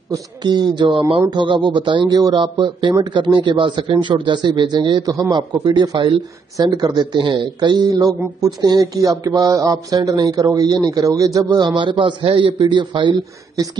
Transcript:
उसकी जो अमाउंट होगा वो बताएंगे और आप पेमेंट करने के बाद स्क्रीनशॉट जैसे ही भेजेंगे तो हम आपको PDF file send कर देते हैं। कई लोग पूछते हैं कि आपके पास आप सेंड नहीं करोगे, ये नहीं करोगे। जब हमारे पास है ये PDF file, इसकी।